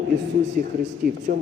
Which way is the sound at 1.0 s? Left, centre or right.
Right.